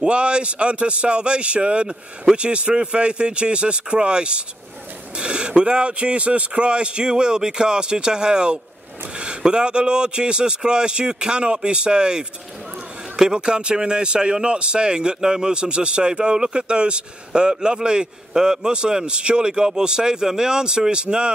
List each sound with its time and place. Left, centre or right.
0.0 s a man's voice: right
5.1 s a sound: right
5.5 s a man's voice: right